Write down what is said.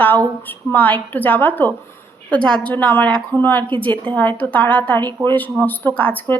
তাও মা একটু যাবা তো, তো যার জন্য আমার এখনও আর কি যেতে হয়। তো তাড়াতাড়ি করে সমস্ত কাজ করে।